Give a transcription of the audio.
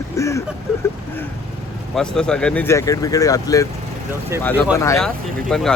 मस्त सगळ्यांनी जॅकेट बिकेट घातलेत. माझं पण आहे, मी पण.